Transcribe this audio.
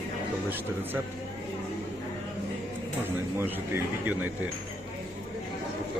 Залишити рецепт. Можете і в відео знайти.